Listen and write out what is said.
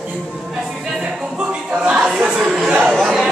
Así se acercó un poquito más. Para mayor seguridad, ¿va?